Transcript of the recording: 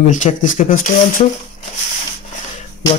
We will check this capacitor also. What